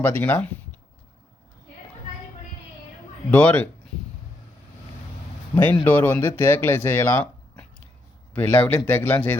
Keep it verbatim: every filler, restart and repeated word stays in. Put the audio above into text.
பார்த்தீங்கன்னா door, main door வந்து தேக்கில் செய்யலாம். இப்போ எல்லா வீட்லேயும் தேக்கெலாம் செய்து.